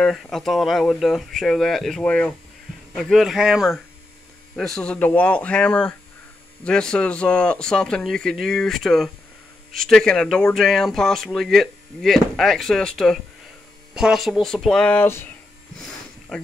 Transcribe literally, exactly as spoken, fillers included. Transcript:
I thought I would uh, show that as well. A good hammer. This is a DeWalt hammer. This is uh, something you could use to stick in a door jamb, possibly get, get access to possible supplies. A